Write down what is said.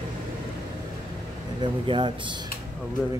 And then we got a living